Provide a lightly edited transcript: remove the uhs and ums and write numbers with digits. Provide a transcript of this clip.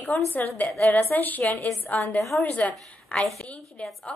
Concerned that a recession is on the horizon. I think that's all.